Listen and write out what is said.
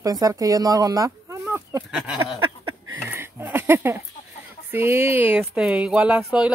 Pensar que yo no hago nada. Ah, no. Sí, igual a Zoila.